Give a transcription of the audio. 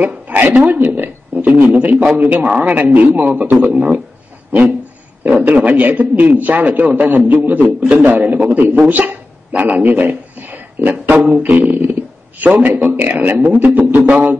Phải nói như vậy. Tôi nhìn nó thấy bao nhiêu cái mỏ nó đang biểu mô và tôi vẫn nói nha. Tức là phải giải thích như sao là cho người ta hình dung cái thì trên đời này nó có cái thiền vô sắc đã là như vậy, là trong cái số này có kẻ lại muốn tiếp tục tu cao hơn.